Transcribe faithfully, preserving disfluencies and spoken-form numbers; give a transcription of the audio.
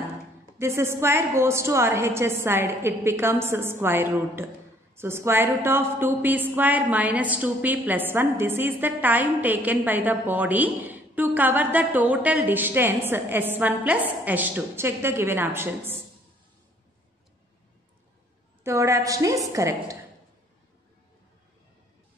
This square goes to R H S side, it becomes square root. So square root of two p square minus two p plus one. This is the time taken by the body to cover the total distance S one plus S two. Check the given options. Third option is correct.